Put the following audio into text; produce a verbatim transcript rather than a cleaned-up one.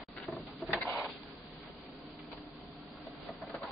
(no speech)